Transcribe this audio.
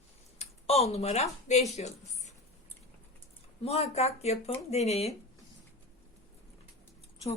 10 numara 5 yıldız. Muhakkak yapın, deneyin. Çok